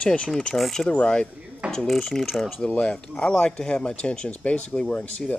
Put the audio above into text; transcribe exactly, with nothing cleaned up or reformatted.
Tension, you turn to the right. To loosen, you turn to the left. I like to have my tensions basically where I can see that.